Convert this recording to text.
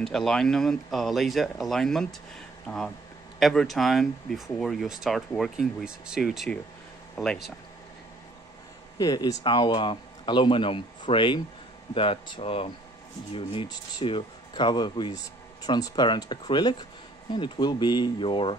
Alignment, laser alignment every time before you start working with CO2 laser. Here is our aluminum frame that you need to cover with transparent acrylic, and it will be your